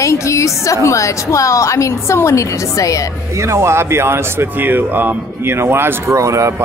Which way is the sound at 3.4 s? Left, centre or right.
Right.